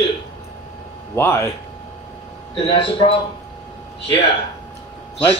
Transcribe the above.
Why? Then that's a problem. Yeah.